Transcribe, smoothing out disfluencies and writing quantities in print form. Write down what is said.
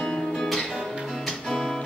(no speech)